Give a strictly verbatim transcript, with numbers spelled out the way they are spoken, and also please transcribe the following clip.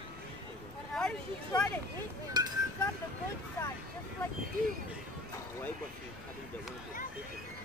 Why did you try to hit him? He's on the good side, just like you. Why was he having the one to hit him?